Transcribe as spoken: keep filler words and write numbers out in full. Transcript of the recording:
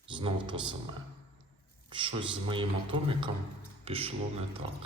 Знов то саме. Щось з моїм атоміком пішло не так.